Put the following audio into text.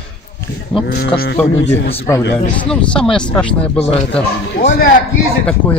Ну, как-то люди справлялись. Ну, самое страшное было это такое.